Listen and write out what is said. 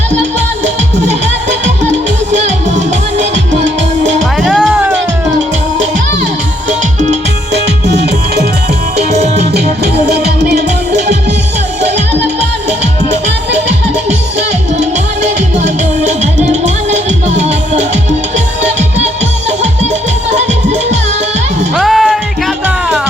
এই খাজা।